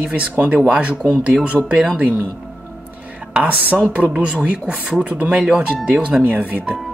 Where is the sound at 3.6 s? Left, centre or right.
Right.